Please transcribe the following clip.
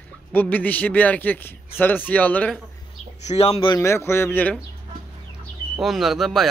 Bu bir dişi bir erkek sarı siyahları şu yan bölmeye koyabilirim. Onlar da bayağı.